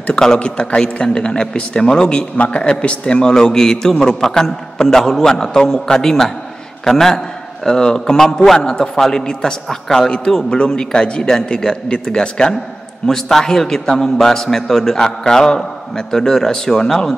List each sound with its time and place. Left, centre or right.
0.2 s a man's voice: centre